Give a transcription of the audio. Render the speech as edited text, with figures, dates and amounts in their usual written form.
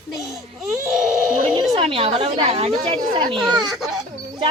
முடிஞ்சிடும் சாமி, அவ்வளவுதான். அடிச்சாச்சு சாமி.